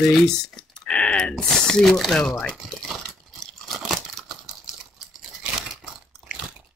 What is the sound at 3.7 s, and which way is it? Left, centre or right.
Crumpling, centre.